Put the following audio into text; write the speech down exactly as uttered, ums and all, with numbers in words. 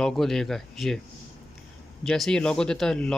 लोगो देगा। ये जैसे ये लोगो देता है।